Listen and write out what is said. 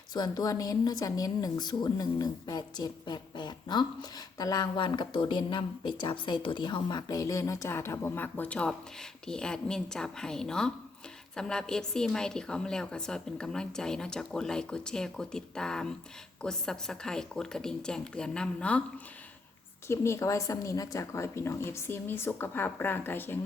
ส่วนตัวเน้นเนาะจะเน้น 10 11 87 88 เนาะตารางวันกับตัวเด่นนำไปจับใส่ตัวที่เฮามักได้เลยเนาะจ้าถ้าบ่มักบ่ชอบที่แอดมินจับให้เนาะ สำหรับ FC ใหม่ที่เขามาแล้วก็ซอยเป็นกำลังใจเนาะจะกดไลค์กดแชร์กดติดตาม กด Subscribe กดกระดิ่งแจ้งเตือนนำเนาะ คลิปนี้ก็ไว้ส่ำนี้เนาะจ้าขอให้พี่น้อง FC มีสุขภาพร่างกายแข็ง